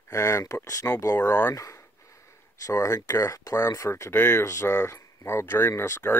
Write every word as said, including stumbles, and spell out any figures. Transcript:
and put the snowblower on. So I think uh, plan for today is uh, I'll drain this garden.